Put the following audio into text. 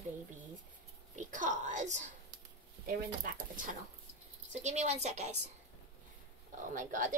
Babies because they're in the back of the tunnel. So give me one sec, guys. Oh my god,